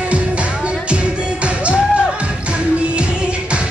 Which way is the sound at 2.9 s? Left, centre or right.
Right.